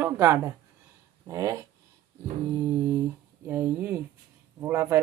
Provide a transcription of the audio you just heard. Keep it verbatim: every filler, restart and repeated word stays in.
Jogada, né? E, e aí, vou lavar.